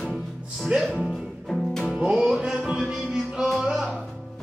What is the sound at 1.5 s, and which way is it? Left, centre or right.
Music, centre.